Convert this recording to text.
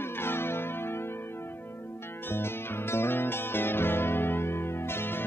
(no speech)